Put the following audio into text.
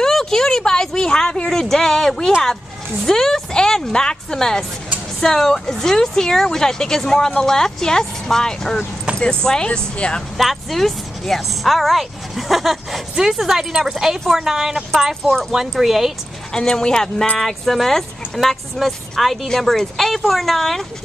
Two cutie pies we have here today. We have Zeus and Maximus. So Zeus here, which I think is more on the left, yes, this way? This, yeah. That's Zeus? Yes. All right. Zeus's ID number is A4954138. And then we have Maximus. And Maximus' ID number is A49.